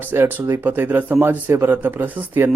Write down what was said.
2025ರ ಸಮಾಜ ಸೇವಾ ರತ್ನ ಪ್ರಶಸ್ತಿಯನ್ನು.